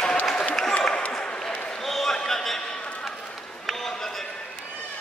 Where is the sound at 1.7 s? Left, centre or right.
Centre.